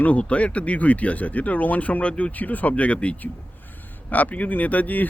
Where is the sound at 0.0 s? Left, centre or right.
Left.